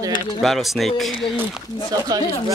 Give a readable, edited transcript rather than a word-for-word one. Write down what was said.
Rattlesnake.